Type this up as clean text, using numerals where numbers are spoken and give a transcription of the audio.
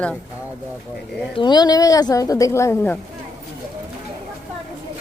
না। তুমিও নেমে গেছো, আমি তো দেখলামই না।